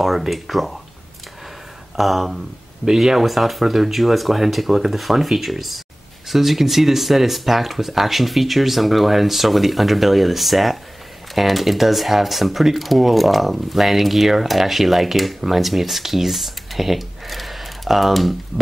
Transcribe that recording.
Are a big draw. But yeah, without further ado, let's go ahead and take a look at the fun features. So as you can see, this set is packed with action features. I'm going to go ahead and start with the underbelly of the set. And it does have some pretty cool landing gear. I actually like it. Reminds me of skis. But